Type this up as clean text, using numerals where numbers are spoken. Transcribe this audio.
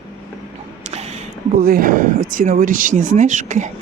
Були оці новорічні знижки.